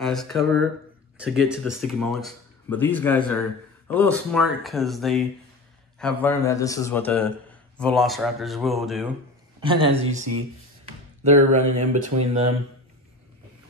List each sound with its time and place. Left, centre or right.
0.0 s speech: centre
9.6 s speech: centre
11.2 s speech: centre